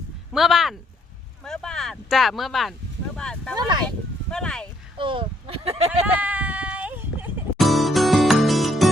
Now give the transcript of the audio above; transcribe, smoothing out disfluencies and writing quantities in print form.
เมื่อบ้าน เมื่อบาท จ้าเมื่อบ้าน เมื่อบาท เมื่อไหร่ เมื่อไหร่ เออ บ๊ายบาย